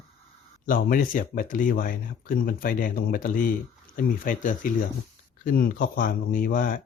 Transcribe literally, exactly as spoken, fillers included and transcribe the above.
เราไม่ได้เสียบแบตเตอรี่ไว้นะครับ ขึ้นเป็นไฟแดงตรงแบตเตอรี่ และมีไฟเตือนสีเหลือง ขึ้นข้อความตรงนี้ว่า